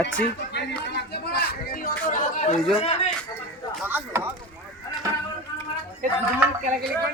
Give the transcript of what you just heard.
যাচ্ছি। এই যে।